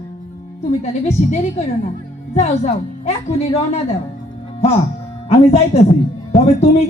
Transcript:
তুমি তাহলে বেশি দেরি করো না, যাও যাও, এখনই রওনা দাও। হ্যাঁ, আমি যাইতেছি, তবে তুমি।